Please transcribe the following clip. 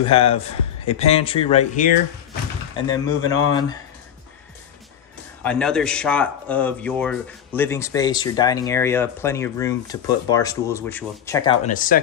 You have a pantry right here, and then moving on, another shot of your living space, your dining area, plenty of room to put bar stools, which we'll check out in a second.